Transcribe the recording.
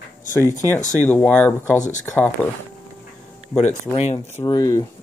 So you can't see the wire because it's copper, but it's ran through.